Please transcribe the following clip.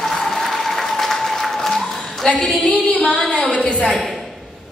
Lakini nini maana ya uwekezaji?